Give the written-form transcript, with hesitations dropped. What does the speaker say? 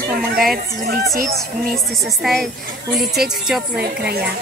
Помогает взлететь вместе со стаей, улететь в теплые края.